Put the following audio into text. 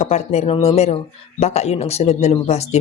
Kapartner ng numero, baka yun ang sunod na lumabas, di